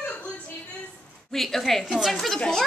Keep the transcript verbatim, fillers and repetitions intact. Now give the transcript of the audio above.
Wait, okay. Concern for the poor?